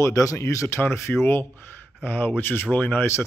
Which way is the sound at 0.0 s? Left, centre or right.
Left.